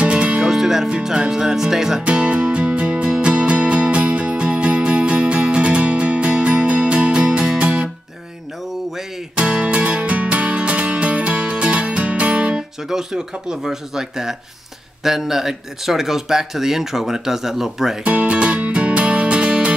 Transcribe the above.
Goes through that a few times, and then it stays a. There ain't no way. So it goes through a couple of verses like that. Then it sort of goes back to the intro when it does that little break.